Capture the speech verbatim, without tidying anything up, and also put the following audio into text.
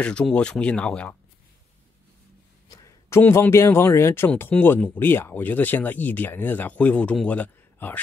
是中国重新拿回了。中方边防人员正通过努力啊，我觉得现在一点点在恢复中国的啊。